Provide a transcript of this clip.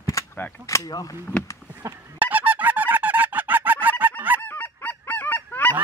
Back.